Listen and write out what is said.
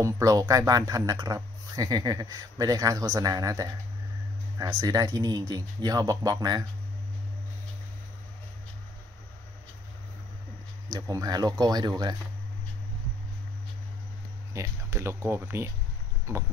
โปรใกล้บ้านท่านนะครับ ไม่ได้ค่าโฆษณานะแต่ หาซื้อได้ที่นี่จริงๆ ยี่ห้อบ็อกบ็อกนะ เดี๋ยวผมหาโลโก้ให้ดูก็ได้ เนี่ยเป็นโลโก้แบบนี้ บ็อก